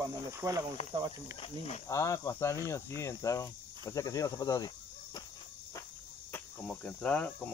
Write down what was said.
Cuando en la escuela, cuando usted estaba niño. Ah, cuando estaba niño sí entraron. O sea que sí, los zapatos así. Como que entraron, como.